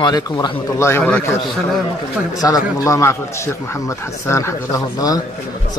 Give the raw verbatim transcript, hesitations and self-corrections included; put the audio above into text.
عليكم ورحمة الله وبركاته. سعدكم الله مع فضيلة الشيخ محمد حسان حفظه الله.